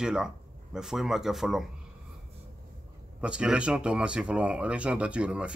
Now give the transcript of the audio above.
La, mais foyi ma kɛ fɔlɔ. Parce que élection tɔ ma se fɔlɔ, élection date yɛrɛ ma.